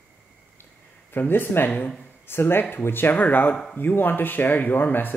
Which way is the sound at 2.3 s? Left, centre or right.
Left.